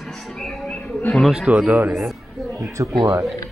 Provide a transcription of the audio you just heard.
この人は誰？めっちゃ怖い。